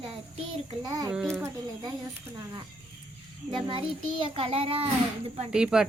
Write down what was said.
Tea இருக்குல்ல, tea பாட்டில தான் யூஸ் பண்ணுவாங்க. இந்த மாதிரி டீயை கலராக இது பண்ண. டீ.